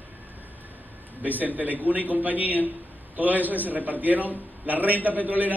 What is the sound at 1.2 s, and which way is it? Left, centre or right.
A man's voice, right.